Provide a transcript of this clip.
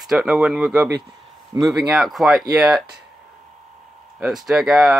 Don't know when we're going to be moving out quite yet. Still got